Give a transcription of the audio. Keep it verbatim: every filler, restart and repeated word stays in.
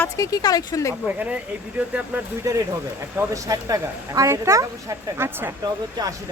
আজকে কি কালেকশন দেখবো? এখানে এই ভিডিওতে আপনার দুইটা রেট হবে, একটা হবে ষাট টাকা, আর একটা? ষাট টাকা, আচ্ছা। একটা হবে হচ্ছে আশি।